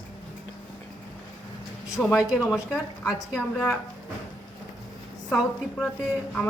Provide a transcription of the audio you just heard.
সবাইকে নমস্কার। আজকে আমরা সাউথ ত্রিপুরাতে।